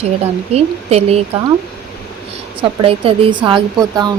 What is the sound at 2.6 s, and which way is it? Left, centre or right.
Speech, right.